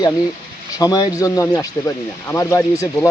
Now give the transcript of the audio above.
আমি সময়ের জন্য আমি আসতে পারি না। আমার বাড়ি হচ্ছে ভোলা।